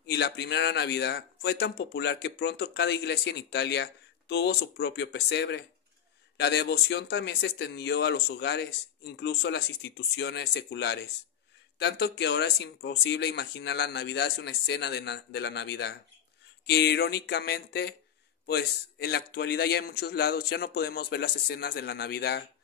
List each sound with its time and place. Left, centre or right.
0.0 s speech: left